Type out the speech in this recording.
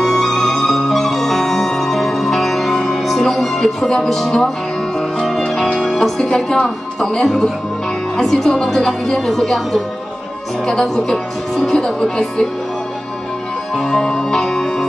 Selon le proverbe chinois, lorsque quelqu'un t'emmerde, assieds-toi au bord de la rivière et regarde son cadavre passer.